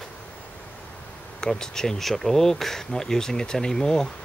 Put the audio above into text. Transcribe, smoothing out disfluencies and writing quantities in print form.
Gone to change.org, not using it anymore.